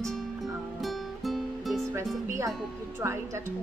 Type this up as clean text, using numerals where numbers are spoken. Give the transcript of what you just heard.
This recipe. I hope you try it at home.